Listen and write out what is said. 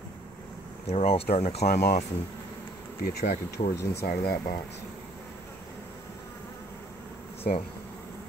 They were all starting to climb off and be attracted towards the inside of that box. So.